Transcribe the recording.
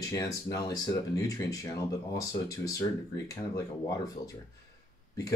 Chance to not only set up a nutrient channel, but also to a certain degree, kind of like a water filter. Because